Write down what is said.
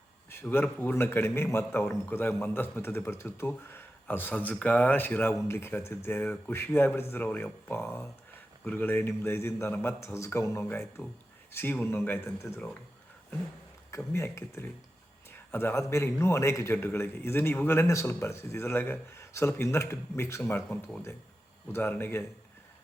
Sugar ಪೂರ್ಣ ಕಡಿಮೆ ಮತ್ತು ಅವ್ರ ಮುಖದಾಗ ಮಂದಸ್ಮಿತತೆ ಬರ್ತಿತ್ತು. ಅದು ಸಜ್ಜಕ ಶಿರಾ ಉಣ್ಲಿಕ್ಕೆ ಹೇಳ್ತಿದ್ದೆ, ಖುಷಿ ಆಗ್ಬಿಡ್ತಿದ್ರು ಅವ್ರು. ಯಪ್ಪ ಗುರುಗಳೇ, ನಿಮ್ಮ ದಯದಿಂದ ನಾನು ಮತ್ತೆ ಸಜ್ಜಕ ಉಣ್ಣೋಂಗಾಯ್ತು, ಸಿಹಿ ಉಣ್ಣೋಂಗಾಯ್ತು ಅಂತಿದ್ರು ಅವರು. ಕಮ್ಮಿ ಆಕ್ಕಿತ್ತು ರೀ. ಅದಾದಮೇಲೆ ಇನ್ನೂ ಅನೇಕ ಜಡ್ಡುಗಳಿಗೆ ಇದನ್ನು ಇವುಗಳನ್ನೇ ಸ್ವಲ್ಪ ಬಳಸಿದ್ದೆ. ಇದರೊಳಗೆ ಸ್ವಲ್ಪ ಇನ್ನಷ್ಟು ಮಿಕ್ಸ್ ಮಾಡ್ಕೊತ ಹೋದೆ. ಉದಾಹರಣೆಗೆ.